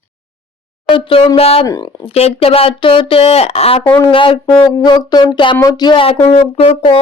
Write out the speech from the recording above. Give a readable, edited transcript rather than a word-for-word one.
তোমরা দেখতে পাচ্ছ যে এখনকার লোকজন কেমন ছিল, এখন লোকজন।